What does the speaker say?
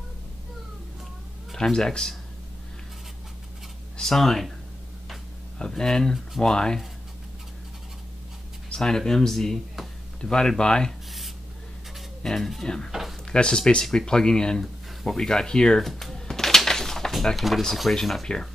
Times x sine of ny sine of mz divided by nm. That's just basically plugging in what we got here back into this equation up here.